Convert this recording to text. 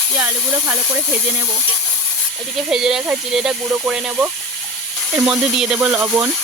দিয়ে আলুগুলো ভালো করে ভেজে নেব। এদিকে ভেজে রাখা জিরেটা গুঁড়ো করে নেব। এর মধ্যে দিয়ে দেবো লবণ।